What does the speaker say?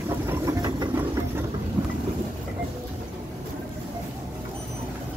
(no speech)